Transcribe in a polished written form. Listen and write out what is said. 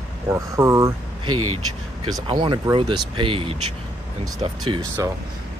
or her page, because I want to grow this page and stuff too. So.